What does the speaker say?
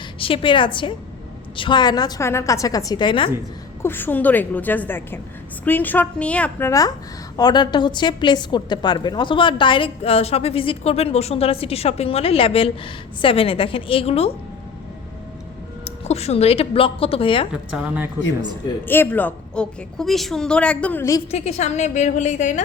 শেপের আছে, 6 আনা, 6 আনার কাছাকাছি, তাই না? জি। খুব সুন্দর এগুলো, জাস্ট দেখেন। স্ক্রিনশট নিয়ে আপনারা অর্ডারটা হচ্ছে প্লেস করতে পারবেন, অথবা ডাইরেক্ট শপে ভিজিট করবেন, বসুন্ধরা সিটি শপিং মলে লেভেল 7-এ। দেখেন এগুলো খুব সুন্দর। এটা ব্লক কত ভাইয়া? এটা 4 আনা 1 রতি আছে। এ ব্লক, ওকে। খুবই সুন্দর, একদম লিফট থেকে সামনে বের হলেই, তাই না?